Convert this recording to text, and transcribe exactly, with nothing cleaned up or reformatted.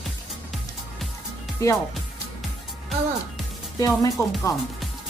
เปรี้ยว เออ เปรี้ยวไม่กลมกล่อม